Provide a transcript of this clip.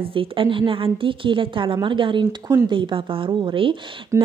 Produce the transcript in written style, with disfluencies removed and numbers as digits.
الزيت. أنا هنا عندي كيله تاع مارغرين تكون ذايبه ضروري.